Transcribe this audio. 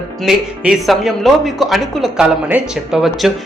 ఈ సమయంలో మీకు అనుకూల కాలం అనే చెప్పవచ్చు.